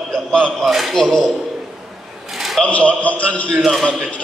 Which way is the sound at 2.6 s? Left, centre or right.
Left.